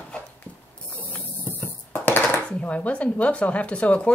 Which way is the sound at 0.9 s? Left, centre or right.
Left.